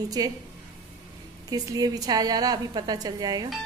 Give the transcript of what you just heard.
नीचे किस लिए बिछाया जा रहा अभी पता चल जाएगा।